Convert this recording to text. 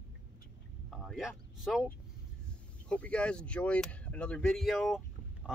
Yeah, so hope you guys enjoyed another video.